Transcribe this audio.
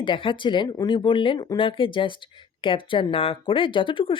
দেখাচ্ছিলেন, উনি বললেন উনাকে জাস্ট ক্যাপচার না করে যতটুকু।